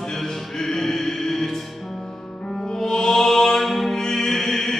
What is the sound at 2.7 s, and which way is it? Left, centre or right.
Music, centre.